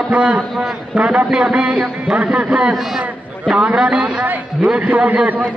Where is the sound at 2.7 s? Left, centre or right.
Centre.